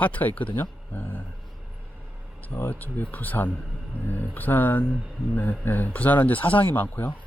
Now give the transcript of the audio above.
파트가 있거든요. 저쪽에 부산, 부산은 이제 사상이 많고요.